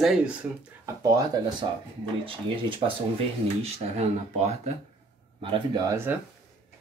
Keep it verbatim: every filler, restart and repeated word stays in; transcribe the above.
É isso. A porta, olha só, bonitinha. A gente passou um verniz, tá vendo? Na porta. Maravilhosa.